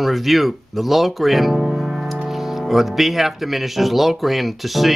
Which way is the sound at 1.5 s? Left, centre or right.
Centre.